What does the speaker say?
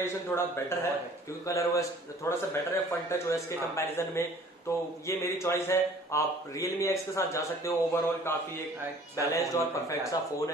थोड़ा बेटर है क्योंकि कलर OS थोड़ा सा बेटर है फनटच OS के कंपैरिजन में। तो ये मेरी चॉइस है, आप Realme X के साथ जा सकते हो। ओवरऑल काफी एक बैलेंस्ड और परफेक्ट सा फोन है।